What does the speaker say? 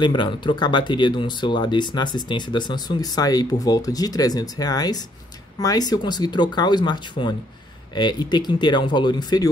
Lembrando, trocar a bateria de um celular desse na assistência da Samsung sai aí por volta de R$ 300, mas se eu conseguir trocar o smartphone e ter que inteirar um valor inferior,